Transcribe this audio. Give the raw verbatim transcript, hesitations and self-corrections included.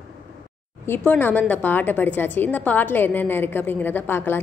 இப்போ நாம் இந்த பாட்டை படித்தாச்சு. இந்த பாட்டில் என்னென்ன இருக்குது அப்படிங்கிறத பார்க்கலாம்.